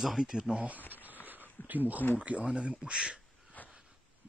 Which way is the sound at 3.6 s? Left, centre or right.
Left.